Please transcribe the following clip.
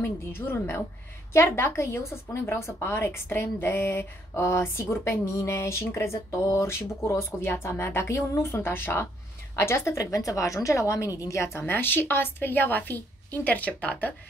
Din jurul meu, chiar dacă eu, să spunem, vreau să par extrem de sigur pe mine și încrezător și bucuros cu viața mea, dacă eu nu sunt așa, această frecvență va ajunge la oamenii din viața mea și astfel ea va fi interceptată.